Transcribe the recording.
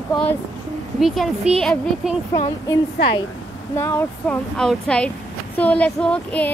Because we can see everything from inside, not from outside. So let's walk in.